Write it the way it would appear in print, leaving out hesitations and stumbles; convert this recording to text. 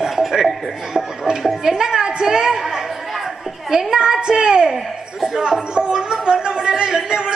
என்னங்க ஆச்சு? என்ன ஆச்சு? ஒண்ணும் பண்ண முடியல. என்னை.